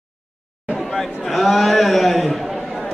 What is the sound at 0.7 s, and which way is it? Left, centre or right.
A man's voice, centre.